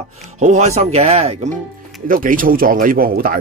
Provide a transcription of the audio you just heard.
好開心嘅，咁都幾粗壯嘅，呢棵好大。